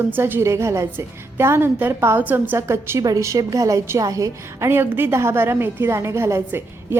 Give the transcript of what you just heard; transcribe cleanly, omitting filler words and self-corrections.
चमचा जिरे घालायचे. त्यानंतर पाव चमचा कच्ची बडीशेप घालायची आहे आणि अगदी 10-12 मेथी दाणे घालायचे.